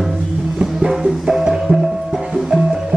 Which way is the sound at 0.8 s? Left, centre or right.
Centre.